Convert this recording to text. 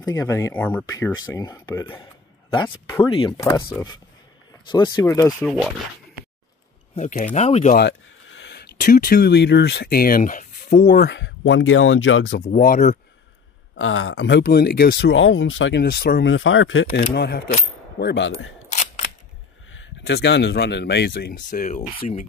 I don't think I have any armor piercing, but that's pretty impressive. So let's see what it does to the water. Okay, now we got 2 2 liters and 4 1 gallon jugs of water. I'm hoping it goes through all of them so I can just throw them in the fire pit and not have to worry about it. This gun is running amazing, so zoom.